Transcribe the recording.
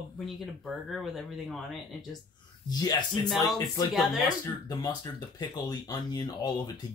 When you get a burger with everything on it, and it just Yes, it's like the mustard, the pickle, the onion, all of it together.